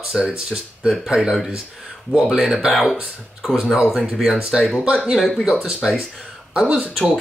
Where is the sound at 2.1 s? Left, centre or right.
Right.